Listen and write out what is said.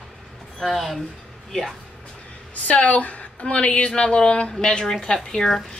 Yeah. So I'm going to use my little measuring cup here.